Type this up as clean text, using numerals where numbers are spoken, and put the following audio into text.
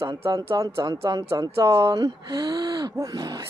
짠짠짠짠짠짠짠. 어머.